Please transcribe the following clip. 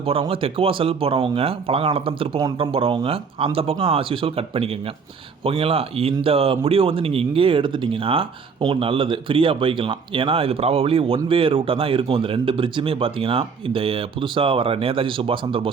போகிறவங்க, தெற்குவாசல் போகிறவங்க, பழங்காநத்தம் திருப்பரங்குன்றம் போகிறவங்க அந்த பக்கம் as usual cut பண்ணிக்கோங்க. ஓகேங்களா? இந்த முடிவை வந்து நீங்கள் இங்கேயே எடுத்துட்டிங்கன்னா உங்களுக்கு நல்லது, ஃப்ரீயாக போய்க்கலாம். ஏன்னா இது probably one way ரூட்டாக தான் இருக்கும். இந்த ரெண்டு பிரிட்ஜுமே பார்த்தீங்கன்னா இந்த புதுசாக வர நேதாஜி சுபாஷ் சந்திர போஸ்.